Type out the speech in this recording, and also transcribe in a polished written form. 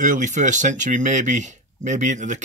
Early 1st century, maybe into the